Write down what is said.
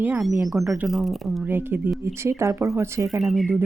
আমি 1 ঘন্টার জন্য রেখে দিয়েছি। তারপর হচ্ছে এখানে আমি দুধের